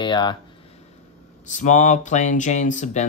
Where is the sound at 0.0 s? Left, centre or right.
Centre.